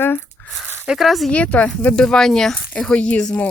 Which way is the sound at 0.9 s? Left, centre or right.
Centre.